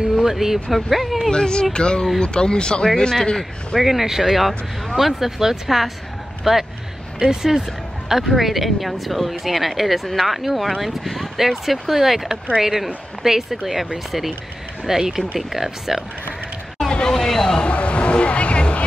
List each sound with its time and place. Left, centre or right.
0.1 s speech: centre
1.3 s speech: centre
3.8 s a woman's voice: centre
14.9 s a woman's voice: centre
17.1 s speech: centre
17.6 s a sound: left